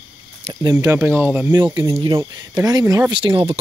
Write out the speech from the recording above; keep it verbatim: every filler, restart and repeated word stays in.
Them dumping all the milk, and then you don't, they're not even harvesting all the